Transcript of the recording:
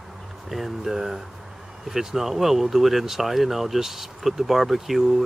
And if it's not, well, we'll do it inside, and I'll just put the barbecue.